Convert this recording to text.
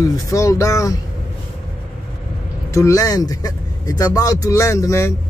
Fall down to land. It's about to land, man.